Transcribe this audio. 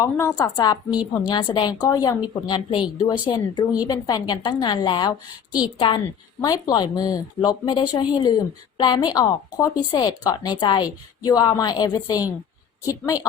นอกจากจะมีผลงานแสดงก็ยังมีผลงานเพลงอีกด้วย เช่น รู้งี้เป็นแฟนกันตั้งนานแล้ว กีดกัน ไม่ปล่อยมือ ลบไม่ได้ช่วยให้ลืม แปลไม่ออก โคตรพิเศษ เกาะในใจ You are my everything คิดไม่